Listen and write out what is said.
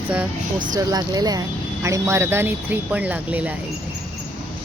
Poster लागलेलं आहे आणि मर्दानी 3 पण लागलेलं आहे इथे.